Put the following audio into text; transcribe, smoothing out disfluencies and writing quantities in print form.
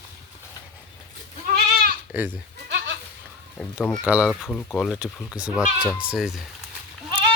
এই যে একদম কালারফুল কোয়ালিটিফুল কিছু বাচ্চা আছে। এই যে।